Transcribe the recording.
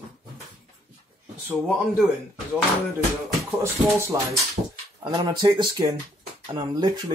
So what I'm doing is all I'm going to do is I've cut a small slice, and then I'm going to take the skin and I'm literally